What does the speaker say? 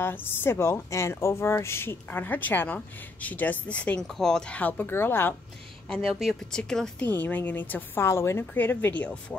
Syble, and on her channel, she does this thing called Help a Girl Out, and there'll be a particular theme and you need to follow it and create a video for.